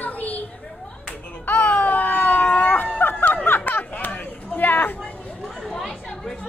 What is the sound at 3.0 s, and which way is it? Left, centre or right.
Music, left.